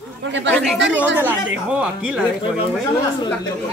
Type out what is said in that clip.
Porque para mí está rica. ¿Dónde la dejó? Aquí la dejó yo.